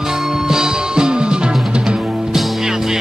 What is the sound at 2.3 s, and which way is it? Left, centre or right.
Music, centre.